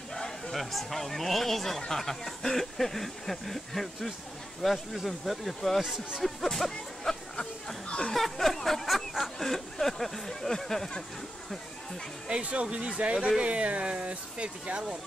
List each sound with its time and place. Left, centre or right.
0.1 s a sound: centre
0.6 s speech: centre
12.3 s speech: right